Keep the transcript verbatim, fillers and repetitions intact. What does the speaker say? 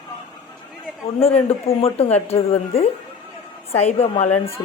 ஒன்று ரெண்டு பூ மட்டும் கட்டுறது வந்து சைவ மாலைன்னு சொல்லி.